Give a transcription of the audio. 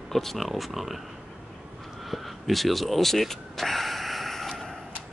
Kurz eine Aufnahme, wie es hier so aussieht.